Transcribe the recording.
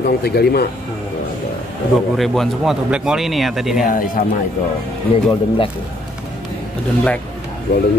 35. 20 ribuan semua tuh Black Molly ini ya tadi nih. Ya, sama itu. Ini golden black. Golden black. Golden.